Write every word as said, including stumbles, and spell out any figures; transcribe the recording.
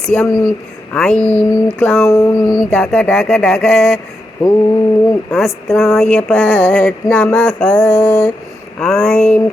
I'm க்ளௌம் டக டக டக ஹூம் அஸ்திராய பட் நமஹ. ஐம்.